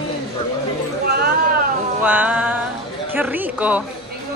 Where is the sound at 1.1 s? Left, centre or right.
Right.